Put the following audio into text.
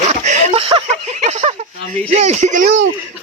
Yeah, galiw.